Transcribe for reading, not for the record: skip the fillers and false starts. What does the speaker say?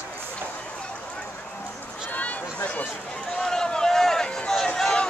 Where's Nicholas?